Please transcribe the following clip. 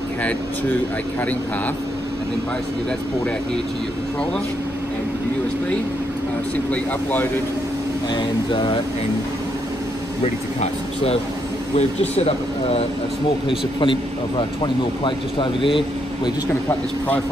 CAD to a cutting path, and then basically that's brought out here to your controller and with the USB, simply uploaded and ready to cut. So we've just set up a small piece of 20 mil plate just over there. We're just going to cut this profile.